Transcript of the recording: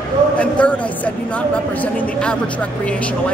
And third, I said, you're not representing the average recreational.